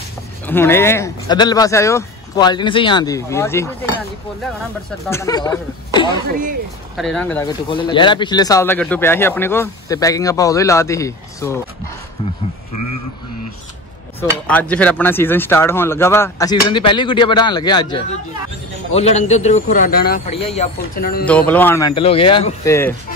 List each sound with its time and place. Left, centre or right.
0.5 s speech: centre
5.0 s speech: centre
7.0 s speech: centre
7.7 s speech: centre
14.5 s speech: centre; by 21.3 s left
21.3 s speech: centre